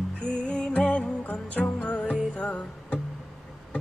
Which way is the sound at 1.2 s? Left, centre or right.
Left.